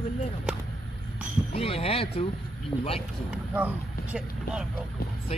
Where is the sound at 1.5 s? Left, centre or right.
Left.